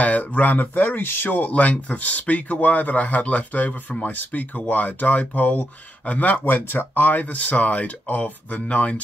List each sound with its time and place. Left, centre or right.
0.0 s speech: left
1.3 s speech: left